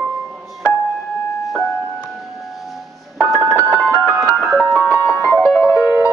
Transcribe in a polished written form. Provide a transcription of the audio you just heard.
(no speech)